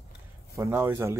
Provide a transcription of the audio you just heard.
For now, it's a